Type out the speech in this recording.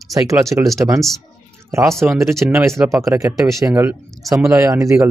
Psychological disturbance. Rasu வந்துட்டு சின்ன வயசில் பார்க்குற கெட்ட விஷயங்கள், சமுதாய அநீதிகள்.